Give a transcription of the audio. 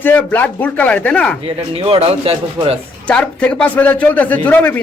Black gold colour, তাই না? জি, এটা নিউ অর্ডার, 4-5 পরে আছে। 4 থেকে 5 বাজার চলতেছে, জোড়া বেবি।